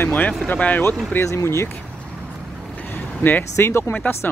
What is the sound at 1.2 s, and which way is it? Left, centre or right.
Speech, left.